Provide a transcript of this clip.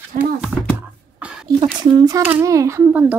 잘 나왔어. 이거 증사랑을 한 번.